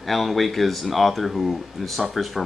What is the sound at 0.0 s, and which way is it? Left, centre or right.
Speech, centre.